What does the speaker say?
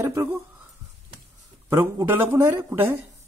अरे प्रगू, प्रगू कुठं लपून आहे रे? कुठं आहे?